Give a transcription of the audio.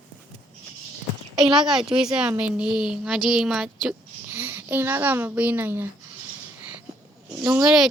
အိမ်လခကြွေးဆပ်ရမယ်နေငါဒီအိမ်မှာအိမ်လခမပေးနိုင်တာလွန်ခဲ့တဲ့။